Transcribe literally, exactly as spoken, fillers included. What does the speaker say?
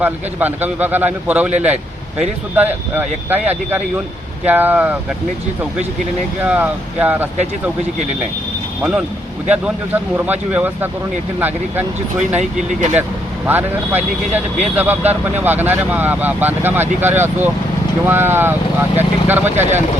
पालिकेच्या बांधकाम विभागाला आम्ही पुरवलेले आहेत, तरीसुद्धा अ, एकटाही अधिकारी येऊन त्या घटनेची चौकशी केली नाही किंवा त्या रस्त्याची चौकशी केली नाही. म्हणून उद्या दोन दिवसात मुरमाची व्यवस्था करून येथील नागरिकांची सोय नाही केली गेल्यास महानगरपालिकेच्या जे बेजबाबदारपणे वागणाऱ्या मा- बांधकाम अधिकारी असो किंवा त्यातील कर्मचारी असो.